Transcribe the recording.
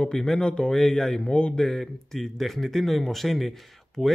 Το AI mode, την τεχνητή νοημοσύνη που